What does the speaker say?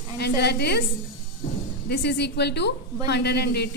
And that is, this is equal to 180.